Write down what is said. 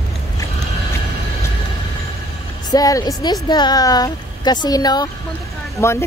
Sel, is this the casino? Monte Carlo. Monte.